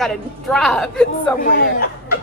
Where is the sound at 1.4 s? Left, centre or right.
Left.